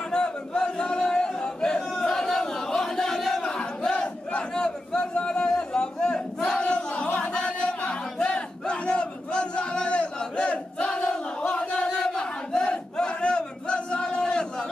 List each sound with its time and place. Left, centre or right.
0.1 s chant: centre
3.2 s battle cry: centre
3.9 s battle cry: left
5.1 s a sound: left
6.6 s battle cry: left